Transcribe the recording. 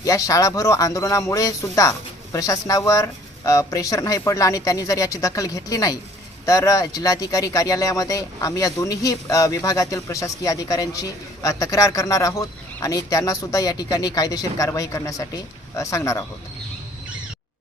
या शाळा भरो आंदोलनामुळे सुद्धा प्रशासनावर प्रेशर नाही पडला आणि त्यांनी जर याची दखल घेतली नाही तर जिल्हाधिकारी कार्यालयामध्ये आम्ही या दोन्हीही विभागातील प्रशासकीय अधिकाऱ्यांची तक्रार करणार आहोत आणि त्यांनासुद्धा या ठिकाणी कायदेशीर कारवाई करण्यासाठी सांगणार आहोत.